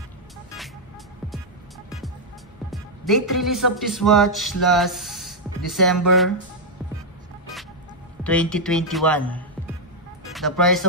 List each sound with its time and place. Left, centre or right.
2.7 s speech: centre
8.2 s a man's voice: centre